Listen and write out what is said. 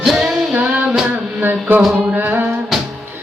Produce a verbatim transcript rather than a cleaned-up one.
언젠가 만날 거라.